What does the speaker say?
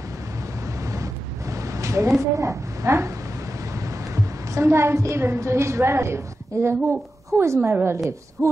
They didn't say that, huh? Sometimes even to his relatives. He said, who is my relatives? Who